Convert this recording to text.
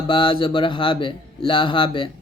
বা জবর হাবে, লাহাবে।